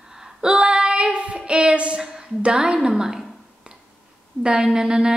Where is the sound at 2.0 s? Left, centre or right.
Centre.